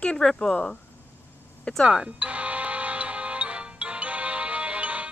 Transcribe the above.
Second ripple. It's on.